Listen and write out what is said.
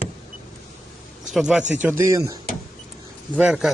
121, дверка.